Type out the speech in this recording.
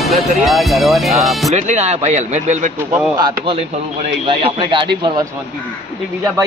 કરીએ. હા, કરવાની. હા, બુલેટ લઈને આયા ભાઈ, હેલ્મેટ બેલ્મેટ ટોપા હાથમાં લઈને ફરવું પડે ભાઈ. આપણે ગાડી ફરવા શાંતિથી. એ બીજા ભાઈ.